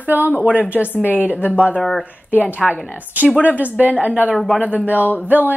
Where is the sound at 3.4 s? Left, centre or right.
Right.